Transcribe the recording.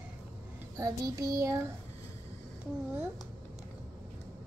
Hubby bear. Boop.